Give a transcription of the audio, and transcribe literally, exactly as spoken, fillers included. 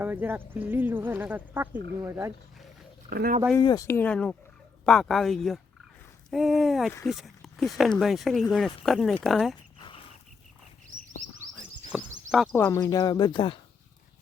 હવે જરાક લીલું છે, નકર પાકી ગયું હોય આજ. અને આ બાજુ જો શીણાનો પાક આવી ગયો. એ આજ કિશન કિશનભાઈ શ્રી ગણેશ કરને કાં હે, પાકવા માંડ્યા હવે બધા.